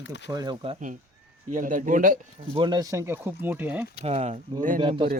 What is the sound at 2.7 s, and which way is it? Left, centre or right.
Speech, right.